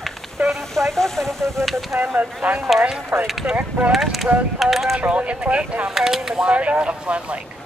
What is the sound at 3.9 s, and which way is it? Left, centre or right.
Speech, centre.